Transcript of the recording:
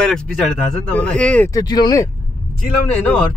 पछाडि थाहा छ नि तपाईँलाई? ए त्यो चिलाउने? चिलाउने होइन।